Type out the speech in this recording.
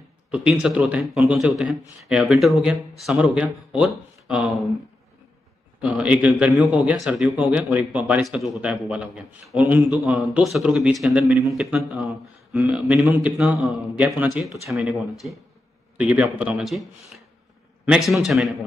तो 3 सत्र होते हैं। कौन कौन से होते हैं? विंटर हो गया, समर हो गया और एक गर्मियों का हो गया, सर्दियों का हो गया और एक बारिश का जो होता है वो वाला हो गया। और उन दो सत्रों के बीच के अंदर मिनिमम कितना गैप होना चाहिए? तो 6 महीने का होना चाहिए। तो ये भी आपको पता होना चाहिए, मैक्सिमम 6 महीने का।